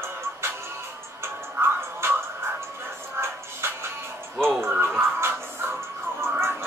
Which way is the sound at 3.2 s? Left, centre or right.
Right.